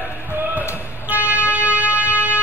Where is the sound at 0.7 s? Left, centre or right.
Right.